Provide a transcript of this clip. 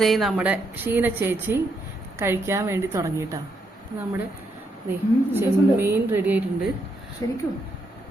നമ്മുടെ ഷീന ചേച്ചി കഴിക്കാൻ വേണ്ടി തുടങ്ങിയിട്ടാ. നമ്മുടെ ചെമ്മീൻ റെഡി ആയിട്ടുണ്ട്. ശരിക്കും.